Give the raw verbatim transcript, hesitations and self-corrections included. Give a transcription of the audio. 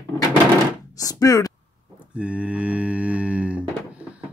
Spirit. Mm.